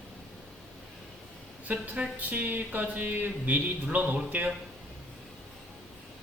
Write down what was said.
Stretch까지 미리 눌러 놓을게요.